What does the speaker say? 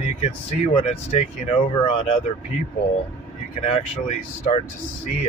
You can see when it's taking over on other people. You can actually start to see